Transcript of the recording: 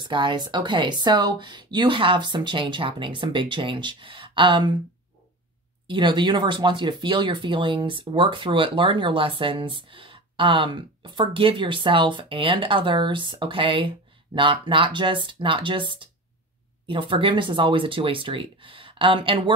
Guys. Okay, so you have some change happening, some big change. You know, the universe wants you to feel your feelings, work through it, learn your lessons, forgive yourself and others. Okay. Not just, you know, forgiveness is always a two-way street. And work.